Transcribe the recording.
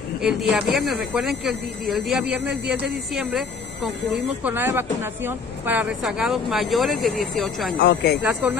El día viernes, recuerden que el día viernes 10 de diciembre concluimos jornada de vacunación para rezagados mayores de 18 años. Okay. Las jornadas